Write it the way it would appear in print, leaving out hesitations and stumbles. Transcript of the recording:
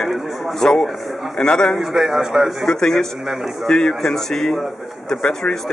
So another good thing is here you can see the batteries.